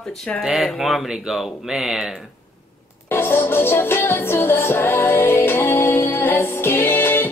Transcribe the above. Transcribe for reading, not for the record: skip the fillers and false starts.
The chain. That harmony go, man. So put your feelings to the side and let's get.